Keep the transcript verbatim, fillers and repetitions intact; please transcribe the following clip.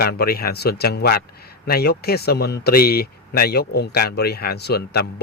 การบริหารส่วนจังหวัด นายกเทศมนตรี นายกองค์การบริหารส่วนตำบล